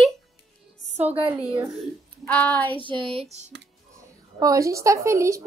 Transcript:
Sou galinha. Ai, gente. Bom, a gente tá feliz.